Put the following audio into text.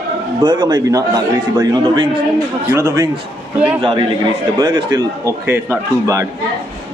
Burger maybe not that greasy, but you know the wings. You know the wings? The wings are really greasy. The burger's still okay, it's not too bad.